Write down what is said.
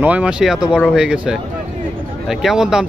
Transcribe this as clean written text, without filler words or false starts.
9 মাসে এত বড় হয়ে গেছে। কেমন দাম?